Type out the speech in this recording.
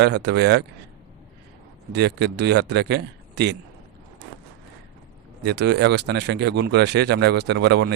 হাতে হবে 1, 2 1 2, হাতে রেখে 3। যেহেতু এক স্থানের সংখ্যা গুণ করা শেষ, আমরা এক স্থান বরাবর।